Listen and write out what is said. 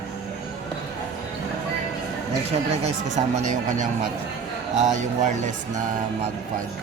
Then syempre guys, kasama na yung kanyang mat, yung wireless na magpad.